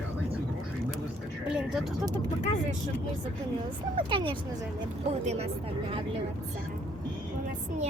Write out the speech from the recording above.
Але цих грошей не вистачає. Блин, тут кто-то показує, щоб ми зупинились. Ну, мы, конечно же, не будем останавливаться. У нас нет.